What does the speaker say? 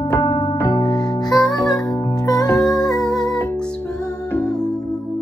Hot drugs roll.